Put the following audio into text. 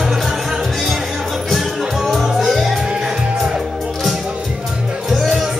About how the man have her climbing the walls every night. World's